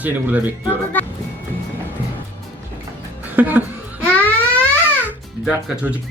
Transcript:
Seni burada bekliyorum. Bir dakika çocuk.